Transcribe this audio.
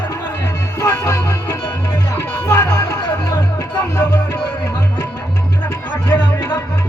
મારા. કાઠે લાવને.